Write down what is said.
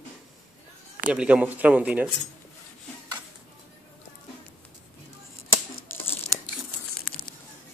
Y aplicamos tramontina.